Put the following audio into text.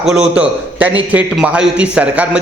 दाखवलं होतं, त्यांनी थेट महायुती सरकारमध्ये.